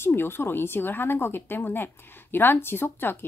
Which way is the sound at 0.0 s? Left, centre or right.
Left.